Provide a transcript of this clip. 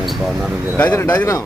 బాగున్నాను, మీరు ఎలా ఉన్నారు? డజన్.